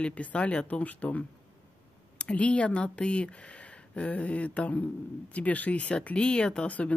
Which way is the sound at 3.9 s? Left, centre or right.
Left.